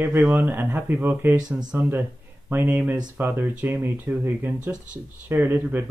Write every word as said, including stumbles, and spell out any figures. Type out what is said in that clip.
Everyone, and happy Vocation Sunday. My name is Father Jamie Twohig, and just to share a little bit.